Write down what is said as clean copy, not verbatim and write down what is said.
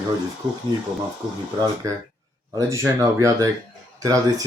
Chodzi w kuchni, bo mam w kuchni pralkę. Ale dzisiaj na obiadek tradycyjnie.